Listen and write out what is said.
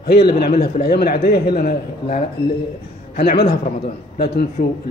هي اللي بنعملها في الأيام العادية، هي اللي هنعملها في رمضان. لا تنسوا.